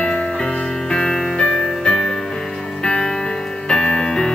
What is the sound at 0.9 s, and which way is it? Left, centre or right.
Music, centre.